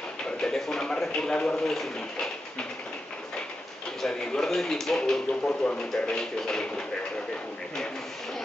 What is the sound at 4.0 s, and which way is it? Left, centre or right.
Speech, centre.